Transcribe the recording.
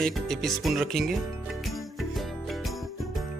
एक AP spoon रखेंगे।